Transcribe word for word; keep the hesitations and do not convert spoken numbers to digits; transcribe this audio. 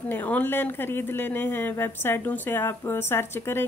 Online ख़रीद लेने हैं, वेबसाइटों से आप सर्च करें।